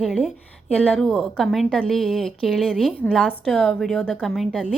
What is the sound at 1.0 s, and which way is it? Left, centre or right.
Speech, centre.